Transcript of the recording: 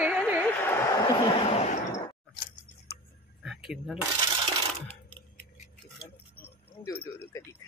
กินนะลูก กินนะลูก ดูดูดูกระดิก